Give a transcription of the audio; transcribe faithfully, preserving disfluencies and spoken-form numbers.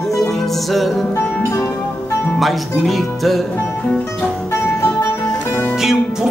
Coisa mais bonita que um.